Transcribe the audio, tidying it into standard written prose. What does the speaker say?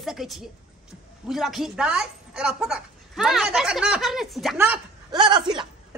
सकै छियै, बुझलखिन? दाइ एकरा पकड़, बढ़िया जकाँ नाथ नाथ ला रसीला।